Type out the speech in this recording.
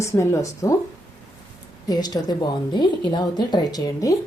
Smell వస్తూ taste అయితే బాగుంది. ఇలా అయితే ట్రై చేయండి.